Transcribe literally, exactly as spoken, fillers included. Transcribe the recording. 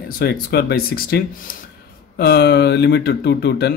So x square by sixteen limit two to ten.